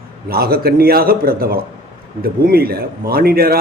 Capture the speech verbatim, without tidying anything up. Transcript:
நாகக்கன்னியாக பிறந்தவளாம். இந்த பூமியில் மானிடராக.